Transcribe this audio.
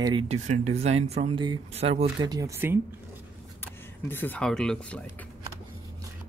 Very different design from the servos that you have seen. This is how it looks like.